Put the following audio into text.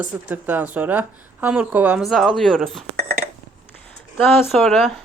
Isıttıktan sonra hamur kovamıza alıyoruz. Daha sonra